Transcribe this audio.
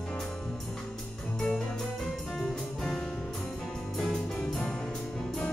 (no speech)